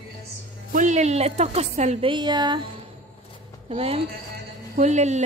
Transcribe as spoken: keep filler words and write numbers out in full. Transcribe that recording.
كل الطاقة السلبية، تمام، كل.